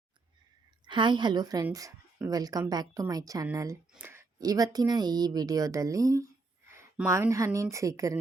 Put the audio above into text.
Hi, hello friends, welcome back to my channel. ಇವತ್ತಿನ ಈ ವಿಡಿಯೋದಲ್ಲಿ ಮಾವಿನ ಹಣ್ಣಿನ ಸೀಕರಣೆ.